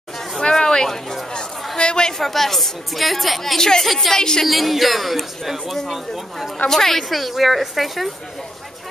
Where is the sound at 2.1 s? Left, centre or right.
Centre.